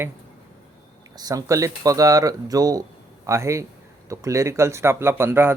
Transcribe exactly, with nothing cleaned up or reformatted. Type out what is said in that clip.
संकलित पगार जो आहे तो क्लेरिकल स्टाफला पंधरा.